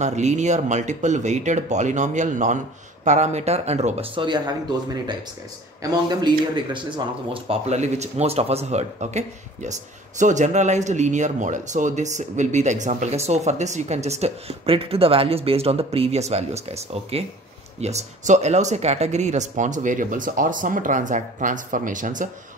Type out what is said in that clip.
Are linear, multiple, weighted, polynomial, non-parameter and robust. So we are having those many types, guys. Among them, linear regression is one of the most popularly, which most of us heard. Okay, yes. So generalized linear model. So this will be the example, guys. So for this you can just predict the values based on the previous values, guys. Okay, yes. So allows a category response variables or some transformations.